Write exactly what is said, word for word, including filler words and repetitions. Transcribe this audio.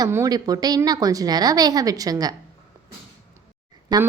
மூடி போட்டு இன்னும் கொஞ்ச நேரம் வேக விட்டுருங்க. நம்ம.